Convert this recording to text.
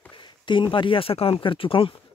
3 बार ऐसा काम कर चुका हूँ।